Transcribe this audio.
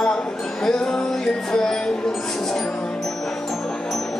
A million faces come.